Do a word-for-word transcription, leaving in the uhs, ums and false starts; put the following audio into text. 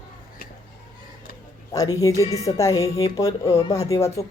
आणि हे जे दिसत आहे हे पण महादेवाचं.